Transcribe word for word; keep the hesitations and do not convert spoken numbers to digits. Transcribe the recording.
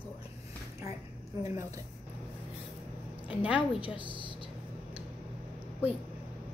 Lord. Alright, I'm gonna melt it. And now we just wait.